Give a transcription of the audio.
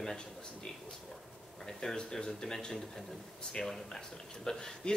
Dimensionless in d equals 4, right? There's a dimension-dependent scaling of mass dimension, but these